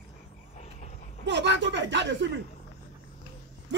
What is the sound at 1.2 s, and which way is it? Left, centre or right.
Speech, right.